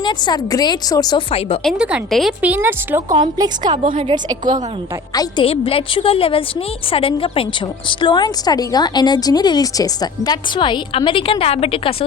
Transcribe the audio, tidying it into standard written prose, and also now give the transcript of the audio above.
Peanuts are great source of fiber. ఎందుకంటే peanuts లో complex carbohydrates ఎక్కువగా ఉంటాయి. అయితే blood sugar levels ని సడన్ గా పెంచవు, స్లో అండ్ స్టడీగా ఎనర్జీని రిలీజ్ చేస్తాయి. That's why American Diabetic